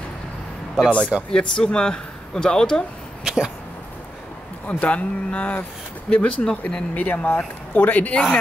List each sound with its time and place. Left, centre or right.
0.8 s speech: centre
1.3 s speech: centre
3.3 s speech: centre
4.6 s speech: left